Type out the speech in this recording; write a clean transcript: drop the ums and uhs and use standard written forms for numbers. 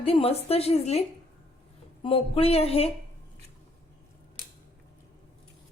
अगदी मस्त शिजली, मोकळी आहे.